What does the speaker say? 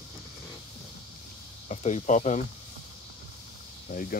After you pop them, now you're